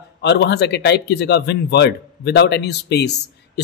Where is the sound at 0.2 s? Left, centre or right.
Left.